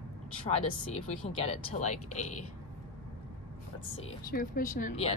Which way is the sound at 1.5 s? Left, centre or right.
Centre.